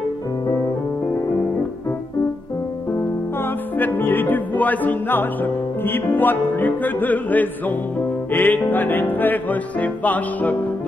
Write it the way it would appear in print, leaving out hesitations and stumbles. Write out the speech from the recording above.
Un fermier du voisinage qui boit plus que de raison est allé traire ses vaches.